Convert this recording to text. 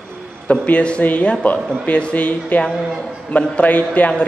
ទំពាស៊ីបើទំពាស៊ីទាំងមន្ត្រីទាំង។